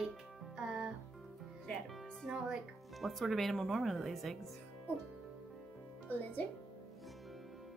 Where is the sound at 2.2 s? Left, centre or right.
Centre.